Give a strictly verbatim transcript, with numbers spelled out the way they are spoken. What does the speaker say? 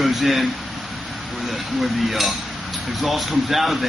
Goes in where the where the uh, exhaust comes out of it.